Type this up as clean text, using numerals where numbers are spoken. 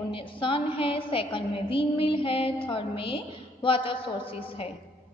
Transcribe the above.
सन है, सेकंड में wind mill है, थर्ड में वाटर सोर्सेस है।